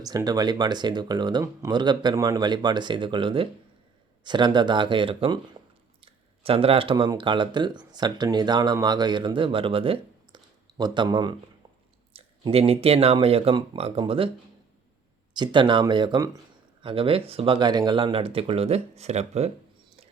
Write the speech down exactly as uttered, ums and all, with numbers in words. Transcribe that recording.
சென்று வழிபாடு செய்து கொள்வதும் முருகப்பெருமான் வழிபாடு செய்து கொள்வது சிறந்ததாக இருக்கும். சந்திராஷ்டமம் காலத்தில் சற்று நிதானமாக இருந்து வருவது உத்தமம். இந்த நித்திய நாமயோகம் பார்க்கும்போது சித்த நாமயோகம். ஆகவே சுபகாரியங்கள்லாம் நடத்தி கொள்வது சிறப்பு.